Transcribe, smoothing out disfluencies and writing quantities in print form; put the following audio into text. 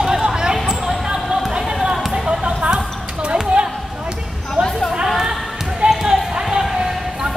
你唔好同佢鬥，落底得㗎啦，唔使同佢鬥跑。落位先，落位先，落位先，搶啦，掟佢搶佢。